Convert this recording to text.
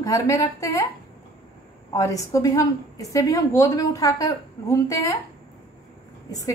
घर में रखते हैं और इसे भी हम गोद में उठाकर घूमते हैं। इसके।